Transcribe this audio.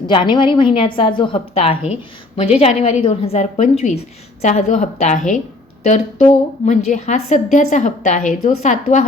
जानेवारी महिन्याचा जो हप्ता आहे, म्हणजे जानेवारी 2025चा हा जो हप्ता आहे, तर तो म्हणजे हा सध्याचा हप्ता आहे, जो सातवा.